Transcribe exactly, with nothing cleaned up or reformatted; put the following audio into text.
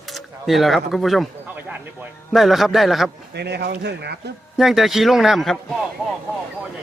นี่แหละครับคุณผู้ชม ได้แล้วครับได้แล้วครับ ในในครับเทิงนะปึ๊บ ยังแต่ขี่ลงน้ำครับ พ่อพ่อพ่อพ่อใหญ่